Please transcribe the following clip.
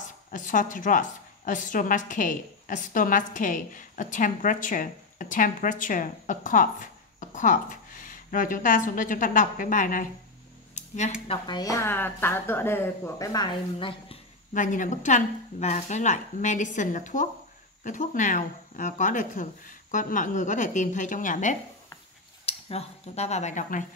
A sore throat, a stomachache, a stomachache, a temperature, a temperature, a cough, a cough. Rồi chúng ta xuống đây, chúng ta đọc cái bài này nha, đọc cái tựa đề của cái bài này và nhìn vào bức tranh và cái loại medicine là thuốc, cái thuốc nào có được thử có mọi người có thể tìm thấy trong nhà bếp. Rồi chúng ta vào bài đọc này.